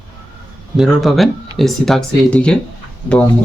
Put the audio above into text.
Mirror পাবেন, AC থাকছে এইদিকে এবং।